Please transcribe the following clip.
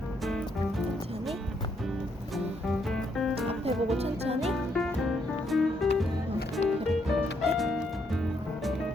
천천히. 앞에 보고 천천히. 그래, 그렇게.